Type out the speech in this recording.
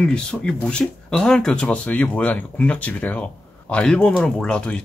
게 있어? 이게 뭐지? 사장님께 여쭤봤어요. 이게 뭐야? 하니까 공략집이래요. 아, 일본어를 몰라도 이